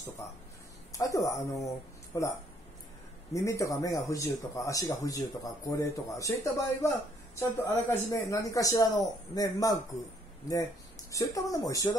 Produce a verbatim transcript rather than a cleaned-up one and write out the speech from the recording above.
とか、あとはあのほら耳とか目が不自由とか足が不自由とか高齢とか、そういった場合はちゃんとあらかじめ何かしらの、ね、マーク、ね、そういったものも一緒だ。